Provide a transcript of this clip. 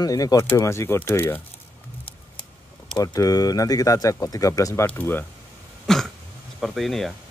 Ini kode, masih kode ya. Kode nanti kita cek kok 1342. Seperti ini ya.